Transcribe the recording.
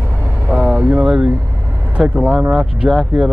You know, maybe take the liner out your jacket.